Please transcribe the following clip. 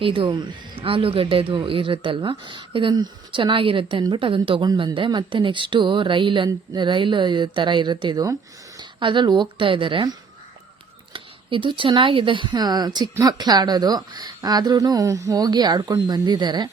ಇದು ಆಲೂಗಡ್ಡೆದು ಇರುತ್ತಲ್ವ, ಇದೊಂದು ಚೆನ್ನಾಗಿರುತ್ತೆ ಅಂದ್ಬಿಟ್ಟು ಅದನ್ನು ತೊಗೊಂಡು ಬಂದೆ. ಮತ್ತು ನೆಕ್ಸ್ಟು ರೈಲ್ ಥರ ಇರುತ್ತೆ ಇದು, ಅದರಲ್ಲಿ ಹೋಗ್ತಾ ಇದ್ದಾರೆ. ಇದು ಚೆನ್ನಾಗಿದೆ, ಚಿಕ್ಕ ಮಕ್ಳು ಆಡೋದು. ಆದ್ರೂ ಹೋಗಿ ಆಡ್ಕೊಂಡು ಬಂದಿದ್ದಾರೆ.